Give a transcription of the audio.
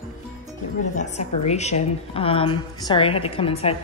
Get rid of that separation. Sorry, I had to come inside.